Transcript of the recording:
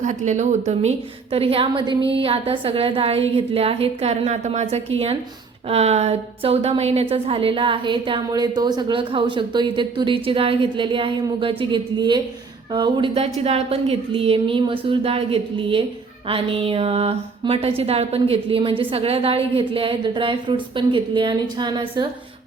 घातलेलं होतं मी. तर ह्यामध्ये मी आता सगळ्या डाळी घेतल्या आहेत, कारण आता माझा कियान 14 महिन्याचा झालेला आहे, त्यामुळे तो सगळं खाऊ शकतो. इथे तुरीची डाळ घेतलेली आहे, मुगाची घेतली आहे, उडीदाची डाळ पण घेतली आहे मी, मसूर डाळ घेतली आहे आणि मटाची डाळ पण घेतली. म्हणजे सगळ्या डाळी घेतल्या आहेत, ड्रायफ्रूट्स पण घेतले आणि छान असं.